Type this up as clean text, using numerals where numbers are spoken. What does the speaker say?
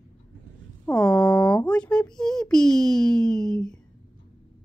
Oh, who's my baby?